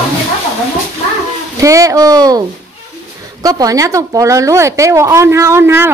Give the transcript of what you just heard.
Thế ừ. Có bỏ nhá trong bỏ là lúa bé on ha.